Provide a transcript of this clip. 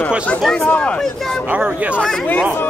Questions. I heard yes, I could be wrong.